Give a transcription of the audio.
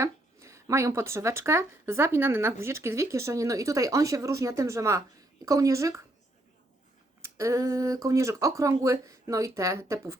Mają podszeweczkę, zapinane na guziczki, dwie kieszenie. No i tutaj on się wyróżnia tym, że ma kołnierzyk okrągły, no i te pufki.